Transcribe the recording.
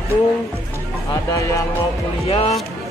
Ada yang mau kuliah.